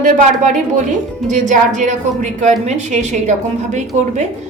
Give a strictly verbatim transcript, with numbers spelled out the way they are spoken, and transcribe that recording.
বারবারই বলি যে যার যেরকম রিকোয়ারমেন্ট সে সেই রকমভাবেই করবে।